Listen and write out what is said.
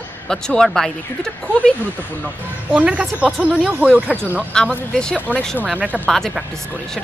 বা ছোঁয়ার বাইরে, কিন্তু এটা খুবই গুরুত্বপূর্ণ। অন্যের কাছে পছন্দনীয় হয়ে ওঠার জন্য আমাদের দেশে অনেক সময় আমরা একটা বাজে প্র্যাকটিস করি, সেটা।